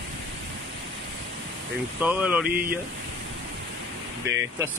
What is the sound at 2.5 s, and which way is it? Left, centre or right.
Speech, right.